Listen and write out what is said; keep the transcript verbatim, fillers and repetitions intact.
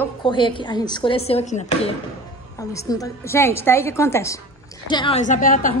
Eu correr aqui, a gente escureceu aqui, né? Porque a luz não tá... Gente, daí o que acontece? Ó, a Isabela tá